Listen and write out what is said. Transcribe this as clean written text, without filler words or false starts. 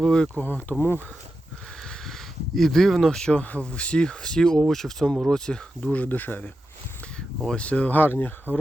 Великого, тому і дивно, що всі овочі в цьому році дуже дешеві. Ось гарні.